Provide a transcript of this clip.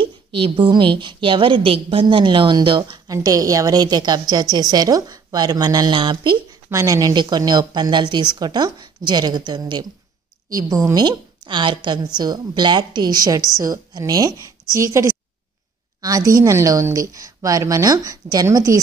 ఈ భూమి ఎవరి దిగ్బంధంలో ఉందో, అంటే ఎవరైతే కబ్జా చేశారో వారు మనల్ని ఆపి మన నుండి కొన్ని ఒప్పందాలు తీసుకోవటం జరుగుతుంది. ఈ భూమి ఆర్కన్స్, black T shirts అనే చీకటి ఆధీనంలో ఉంది. వారు మన జన్మ.